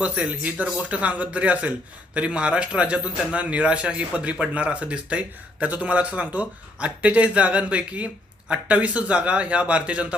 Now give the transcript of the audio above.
असेल ही जर गोष्ट सांगत जरी असेल तरी महाराष्ट्र राज्यातून त्यांना निराशा ही पदरी पडणार असं दिसतंय. त्याचं तुम्हाला असं सांगतो, 48 जागांपैकी 28 जागा ह्या भारतीय जनता.